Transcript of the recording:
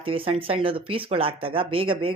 ಸಣ್ಣ ಸಣ್ಣದು ಪೀಸ್ಗಳು ಹಾಕಿದಾಗ ಬೇಗ ಬೇಗ.